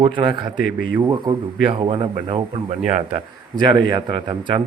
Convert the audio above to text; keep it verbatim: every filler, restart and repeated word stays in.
કોટણા ખાતે બે યુવકો ડૂબ્યા હોવાના બનાવો પણ બન્યા હતા. જ્યારે યાત્રાધામ ચાંદ.